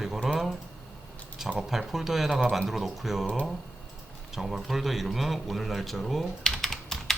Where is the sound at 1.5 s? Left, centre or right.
Centre.